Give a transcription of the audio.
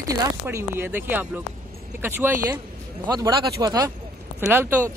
की लाश पड़ी हुई है, देखिए आप लोग, ये कछुआ ही है, बहुत बड़ा कछुआ था। फिलहाल तो।